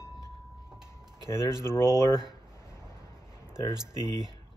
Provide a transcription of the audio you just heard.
Okay, there's the roller. There's the